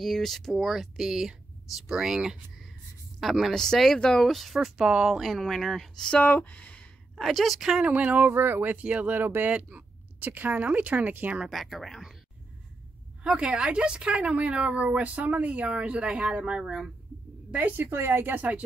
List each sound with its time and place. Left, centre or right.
0.0 s a woman's voice: centre
6.2 s speech: left
7.2 s speech: centre
7.8 s speech: right
11.4 s speech: centre
13.2 s speech: centre
17.5 s speech: right